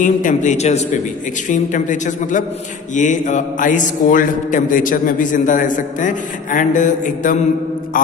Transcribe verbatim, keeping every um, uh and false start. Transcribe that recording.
Temperatures पे भी। Extreme temperatures मतलब ये ice cold temperature में भी जिंदा रह सकते हैं एंड एकदम।